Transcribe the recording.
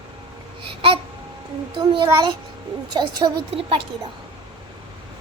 তুমি এবারে ছবি তুলে পাঠিয়ে দাও।